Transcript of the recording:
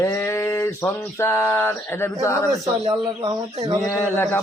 এই সংসার এটার ভিতরে আরামে এভাবে চলে আল্লাহর রহমতে, এভাবে কোনো মেয়ে লেখা।